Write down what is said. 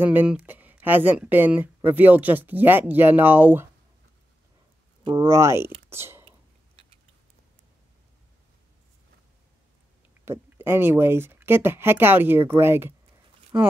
Hasn't been revealed just yet, you know. Right. But anyways, get the heck out of here, Greg. Oh.